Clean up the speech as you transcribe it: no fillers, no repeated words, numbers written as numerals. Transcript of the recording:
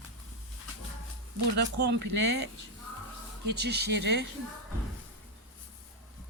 Burada komple geçiş yeri.